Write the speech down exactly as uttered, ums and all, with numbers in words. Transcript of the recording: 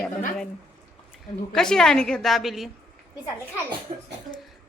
बनवायला. कशी आहे आणि दाबेली? मी चालले खायला.